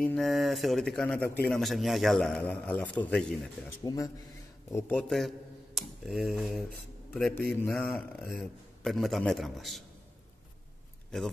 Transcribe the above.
Είναι θεωρητικά να τα κλείναμε σε μια γυαλά, αλλά αυτό δεν γίνεται, ας πούμε. Οπότε πρέπει να παίρνουμε τα μέτρα μας. Εδώ.